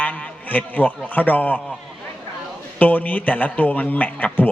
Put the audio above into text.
เห็ดปวกข้าวดอ ตัวนี้แต่ละตัวมันแมทกับปลวก